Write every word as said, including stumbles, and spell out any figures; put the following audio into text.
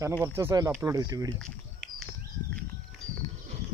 കാരണം കുറച്ച് ദിവസമായല്ലോ അപ്ലോഡ് ചെയ്തിട്ട് വീഡിയോ.